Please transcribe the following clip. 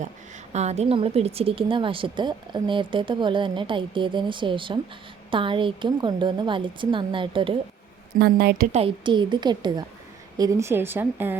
ആദ്യം നമ്മൾ പിടിച്ചിരിക്കുന്ന വശത്ത് നേരത്തെ പോലെ തന്നെ ടൈറ്റ് ചെയ്തതിന് ശേഷം താഴേക്കും കൊണ്ടുവന്ന് വലിച്ച് നന്നായിട്ട് ടൈറ്റ് ചെയ്ത് കെട്ടുക. ഇതിന് ശേഷം.